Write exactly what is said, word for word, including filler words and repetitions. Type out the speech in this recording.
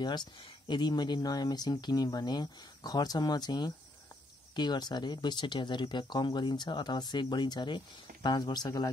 Years. यदि मैले नयाँ मेसिन किनेँ भने खर्चमा चाहिँ के गर्छ अरे? बैसठी हजार रुपियाँ कम गरिन्छ अथवा सेभ गरिन्छ अरे पाँच वर्षको लागि।